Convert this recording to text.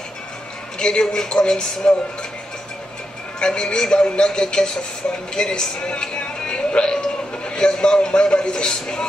Gede will come and smoke. I believe I will not get cancer from Gede smoking. Right. Because my body to smoke.